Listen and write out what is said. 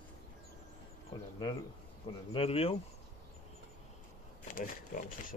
Con el nervio. Vamos a